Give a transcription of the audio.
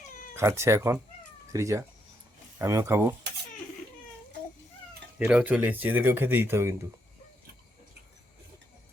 খাচ্ছে এখন সৃজা, আমিও খাবো। এরাও চলে এসেছে, এদেরকেও খেতে দিতে হবে কিন্তু।